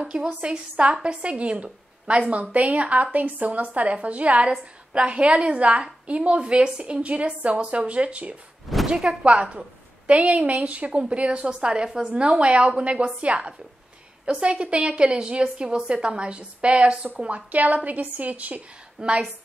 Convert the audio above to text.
Que você está perseguindo, mas mantenha a atenção nas tarefas diárias para realizar e mover-se em direção ao seu objetivo. Dica 4. Tenha em mente que cumprir as suas tarefas não é algo negociável. Eu sei que tem aqueles dias que você está mais disperso, com aquela preguicite, mas